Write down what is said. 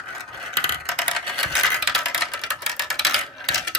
(no speech)